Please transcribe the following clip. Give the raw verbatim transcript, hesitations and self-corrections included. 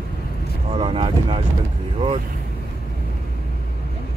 Voilà، أنا عادي نهج بنت اليهود.